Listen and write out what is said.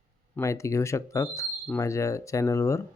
माहिती घेऊ शकतात माझ्या चॅनलवर.